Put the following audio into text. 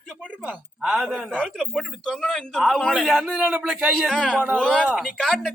இங்க போட்டுருப்பா. அதானே. கழுத்துல போட்டு இப்படி தொங்கனா இந்த அவரு என்ன நினைப்புல கையெழுத்து போனாரோ? நீ காட்டின.